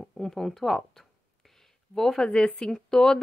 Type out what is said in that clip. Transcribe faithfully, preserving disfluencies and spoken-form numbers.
Um ponto alto. Vou fazer assim toda.